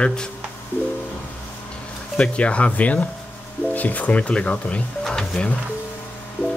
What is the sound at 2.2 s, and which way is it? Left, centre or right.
Speech, left.